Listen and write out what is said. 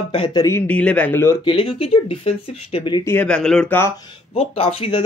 बेहतरीन डील है बैंगलोर के लिए, क्योंकि जो डिफेंसिव स्टेबिलिटी है बैंगलोर का वो काफ़ी ज़्यादा।